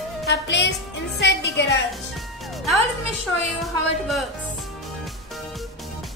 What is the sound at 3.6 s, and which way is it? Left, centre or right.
Speech, centre.